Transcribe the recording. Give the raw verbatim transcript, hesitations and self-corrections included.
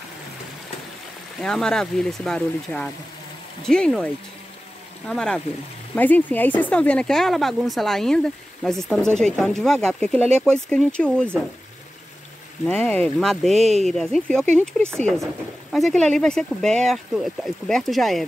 É uma maravilha esse barulho de água. Dia e noite. É uma maravilha. Mas enfim, aí vocês estão vendo aquela bagunça lá ainda. Nós estamos ajeitando devagar, porque aquilo ali é coisa que a gente usa, né? Madeiras, enfim, é o que a gente precisa. Mas aquilo ali vai ser coberto, coberto já é.